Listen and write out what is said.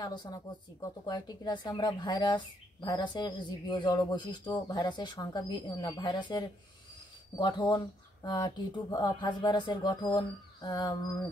আলোচনা করছি। গত কয়েকটি ক্লাসে আমরা ভাইরাসের জীবীয় জড় বৈশিষ্ট্য, ভাইরাসের সংখ্যা, ভাইরাসের গঠন, T2 phage ভাইরাসের গঠন,